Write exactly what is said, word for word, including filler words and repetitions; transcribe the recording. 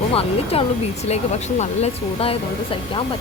അപ്പോൾ വന്നിട്ടുള്ളൂ ബീച്ചിലേക്ക്, പക്ഷെ നല്ല ചൂടായതുകൊണ്ട് സഹിക്കാൻ.